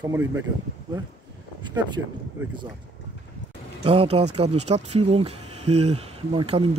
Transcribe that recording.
Kann man nicht meckern. Ne? Schnäppchen, hätte ich gesagt. Da ist gerade eine Stadtführung. Hier, man kann ihm